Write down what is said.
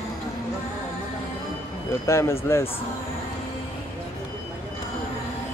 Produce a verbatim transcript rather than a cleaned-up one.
Your time is less.